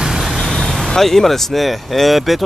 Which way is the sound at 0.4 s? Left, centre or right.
Centre.